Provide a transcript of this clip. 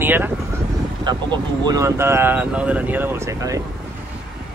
Niara. Tampoco es muy bueno andar al lado de la Niara porque se cae.